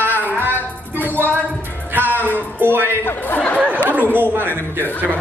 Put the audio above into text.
าง ด่วน ทางอวย ก็ดูโง่มากเลยนะเมื่อกี้ใช่ปะ